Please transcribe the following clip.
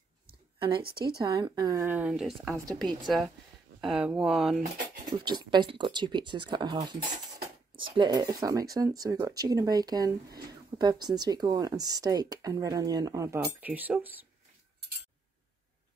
And it's tea time, and it's Asda pizza. One, we've just basically got two pizzas cut in half and split it, if that makes sense. So we've got chicken and bacon with peppers and sweet corn, and steak and red onion on a barbecue sauce.